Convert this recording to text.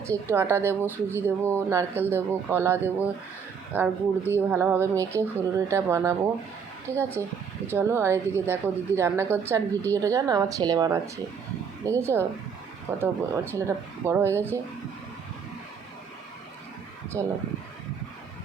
একটু আটা দেবো, সুজি দেবো, নারকেল দেবো, কলা দেবো আর গুড় দিয়ে ভালোভাবে মেখে ফুলুরিটা বানাবো, ঠিক আছে? চলো। আর এদিকে দেখো দিদি রান্না করছে, আর ভিডিওটা জানো আমার ছেলে বানাচ্ছে, দেখেছো কত আমার ছেলেটা বড় হয়ে গেছে। চলো।